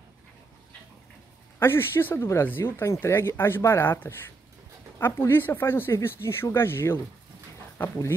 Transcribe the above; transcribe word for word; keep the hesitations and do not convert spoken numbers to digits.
A justiça do Brasil está entregue às baratas. A polícia faz um serviço de enxuga-gelo. A polícia